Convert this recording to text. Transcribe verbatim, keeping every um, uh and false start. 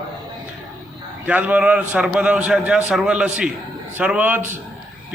त्याचबरोबर सर्पदंशाच्या सर्व लसी सर्वच.